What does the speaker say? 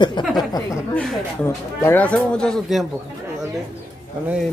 Bueno, le agradecemos mucho su tiempo. Dale, dale.